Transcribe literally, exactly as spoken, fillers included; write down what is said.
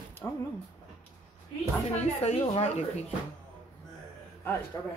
I don't know. I mean, you say you don't like that peach one. I like strawberry.